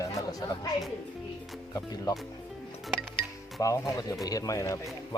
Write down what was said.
แล้วก็สลักลูกสูบ กับปินล็อก วาล์วเขาก็จะไปเฮ็ดใหม่นะครับ